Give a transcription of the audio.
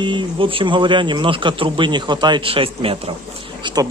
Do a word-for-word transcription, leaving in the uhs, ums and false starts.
И, в общем говоря, немножко трубы не хватает шесть метров, чтобы